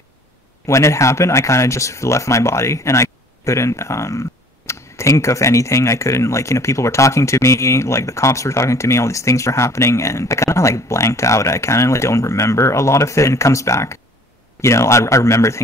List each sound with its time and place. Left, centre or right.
0.7 s speech: left